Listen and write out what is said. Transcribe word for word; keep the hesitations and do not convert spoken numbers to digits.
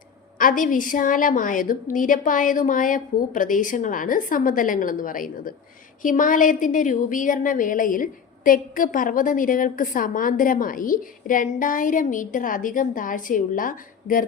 അതിവിശാലമായതും നിരപ്പായതുമായ ഭൂപ്രദേശങ്ങളാണ് സമതലങ്ങളെന്ന് പറയുന്നത്. ഹിമാലയത്തിന്റെ രൂപീകരണ വേളയിൽ തെക്ക് പർവ്വതനിരകൾക്ക് സമാന്തരമായി രണ്ടായിരം മീറ്റർ അധികം താഴ്ചയുള്ള.